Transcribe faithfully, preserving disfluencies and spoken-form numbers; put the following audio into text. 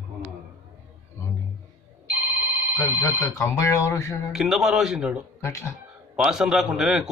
కంబ ఎవరు వచ్చినాడు? కింద పారవేసిండాడు. అట్లా వాసన రాకుంటేనే.